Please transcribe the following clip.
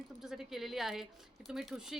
तुमच्यासाठी केलेली आहे की तुम्ही ठुशी.